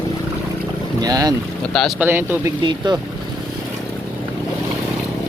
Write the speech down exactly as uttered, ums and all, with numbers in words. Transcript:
Yan, mataas pala yung tubig dito.